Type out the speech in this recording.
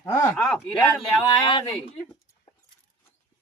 હા. ઈરા લેવા આયા છે.